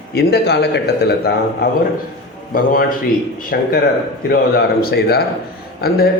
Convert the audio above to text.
இந்த காலகட்டத்தில் தான் அவர் பகவான் ஸ்ரீ சங்கரர் திருவவதாரம் செய்தார். அந்த